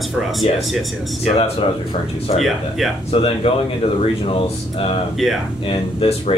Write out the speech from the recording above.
For us, yes. So that's what I was referring to. Sorry about that. Yeah. So then going into the regionals, in this race.